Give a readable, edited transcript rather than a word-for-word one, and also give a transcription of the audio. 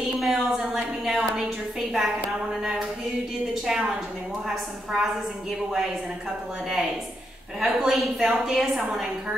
Emails and let me know. I need your feedback and I want to know who did the challenge, and then we'll have some prizes and giveaways in a couple of days. But hopefully you felt this. I want to encourage